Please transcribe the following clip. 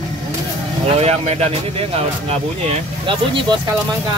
Kalau yang Medan ini dia nggak bunyi ya? Nggak bunyi bos kalau mangkal.